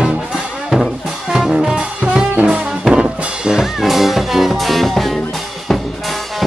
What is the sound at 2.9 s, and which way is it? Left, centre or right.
Drum kit, right.